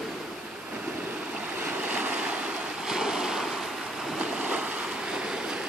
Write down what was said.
(no speech)